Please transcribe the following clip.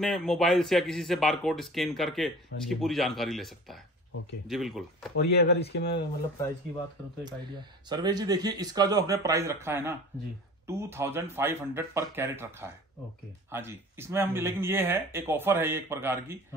Mobile से या किसी से बारकोड स्कैन करके इसकी पूरी जानकारी ले सकता है। ओके जी बिल्कुल। और ये अगर इसके मैं मतलब प्राइस की बात करूँ तो एक आइडिया। सर्वेश जी देखिए, इसका जो हमने प्राइस रखा है ना जी, 2500 पर कैरेट रखा है। ओके। हाँ जी, इसमें हम लेकिन ये है एक ऑफर है ये एक प्रकार की।